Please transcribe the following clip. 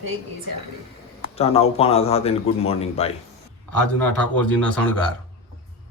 થઈ ગઈ છે આપણી. ચાના ઉફાણા સાથે ગુડ મોર્નિંગ ભાઈ. આજના ઠાકોરજીના શણગાર.